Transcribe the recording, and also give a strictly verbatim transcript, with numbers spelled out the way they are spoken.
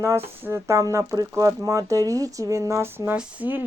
Нас е, там, наприклад, материть, він нас насилує.